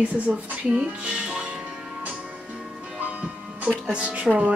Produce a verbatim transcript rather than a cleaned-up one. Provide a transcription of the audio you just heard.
Pieces of peach. Put a straw.